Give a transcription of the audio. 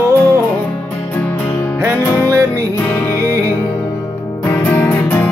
And let me in.